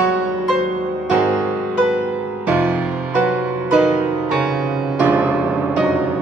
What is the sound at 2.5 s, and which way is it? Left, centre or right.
Music, right.